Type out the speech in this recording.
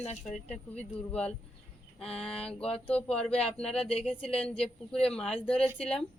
না, শরীরটা খুবই দুর্বল। গত পর্বে আপনারা দেখেছিলেন যে পুকুরে মাছ ধরেছিলাম।